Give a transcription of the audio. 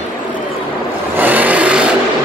(no speech)